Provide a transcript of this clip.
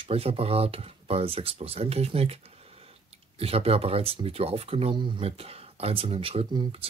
Sprechapparat bei 6 Plus N Technik. Ich habe ja bereits ein Video aufgenommen mit einzelnen Schritten.